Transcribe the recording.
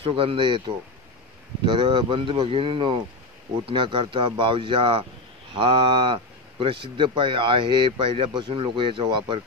सुगंध येतो. तर बंधू भगिनींनो, उठण्याकरता बावजा हा प्रसिद्ध आहे. पहिल्यापासून लोक याचा वापर.